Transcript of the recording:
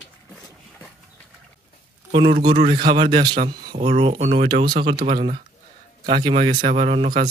অনুর গরুরে খাবার দিয়ে আসলাম, অনু ওইটা উঁচা করতে পারে না, কাকিমা গেছে আবার অন্য কাজ।